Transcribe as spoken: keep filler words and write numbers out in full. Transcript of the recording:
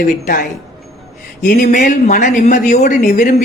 விட்டாய். இனிமேல் மன நிம்மதியோடு நீ விரும்பி.